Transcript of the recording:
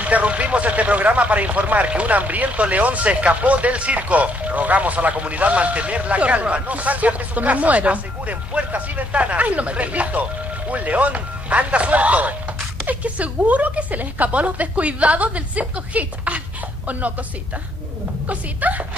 Interrumpimos este programa para informar que un hambriento león se escapó del circo. Rogamos a la comunidad mantener la calma, no salgan de sus casas, me muero. Aseguren puertas y ventanas. Ay, no me Repito, un león anda suelto. Es que seguro que se les escapó a los descuidados del circo Hit. Ay, o no, cosita. ¿Cosita?